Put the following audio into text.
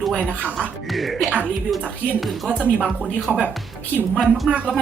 ด้วยนะคะไปอ่านรีวิวจากที่อื่นๆก็จะมีบางคนที่เขาแบบผิวมันมากๆแล้วมัน